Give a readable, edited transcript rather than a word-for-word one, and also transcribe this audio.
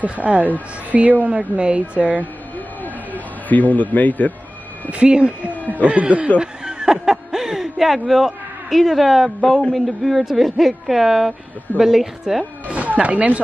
Uit. 400 meter. 400 meter? 4. Oh, dat zo. Ja, ik wil iedere boom in de buurt wil ik belichten. Nou, ik neem ze.